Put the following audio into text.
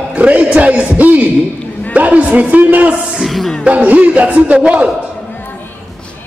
Greater is he that is within us than he that's in the world.